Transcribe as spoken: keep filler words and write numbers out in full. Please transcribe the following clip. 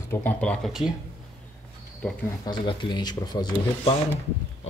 Tô com a placa aqui. Tô aqui na casa da cliente para fazer o reparo.